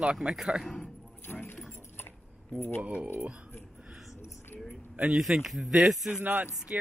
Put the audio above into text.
Lock my car. Whoa. So scary. And you think this is not scary?